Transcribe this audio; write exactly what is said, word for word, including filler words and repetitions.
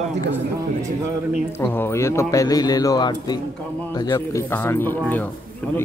ओहो, ये तो पहले ही ले लो आरती, गजब की कहानी लियो।